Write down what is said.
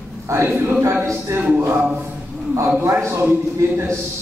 And if you look at this table, I've outlined some indicators.